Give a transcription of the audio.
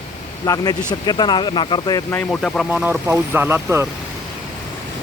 लागण्याची शक्यता नाकारता येत नाही मोठ्या प्रमाणावर पाऊस झाला तर.